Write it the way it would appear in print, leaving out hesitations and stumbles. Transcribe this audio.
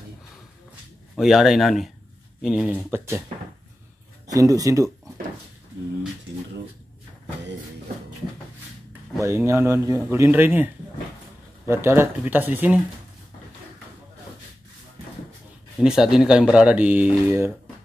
Oh iya, ada ini anu. Ini pecah. Sinduk, sinduk. Sinduk. Wah, ini anu, gelindra ini. Berarti ada aktivitas di sini. Ini saat ini kami berada di